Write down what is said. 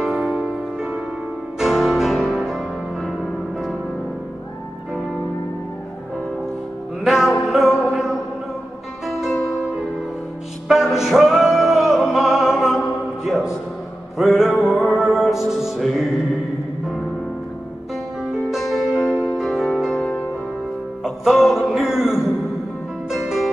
Now I know Spanish Harlem, mama, just pretty words to say. I thought I knew.